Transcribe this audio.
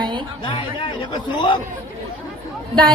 ได้ได้เดี๋ยวก็สูง ได้